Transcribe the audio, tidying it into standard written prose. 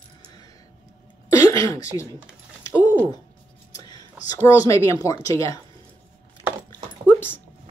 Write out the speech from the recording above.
Excuse me. Ooh. Squirrels may be important to you. Whoops.